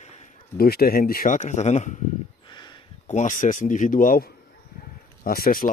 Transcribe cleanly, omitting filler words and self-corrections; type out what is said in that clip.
Dois terrenos de chácara, tá vendo? Com acesso individual. Acesso lá.